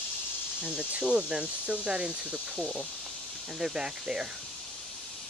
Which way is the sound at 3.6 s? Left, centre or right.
Centre.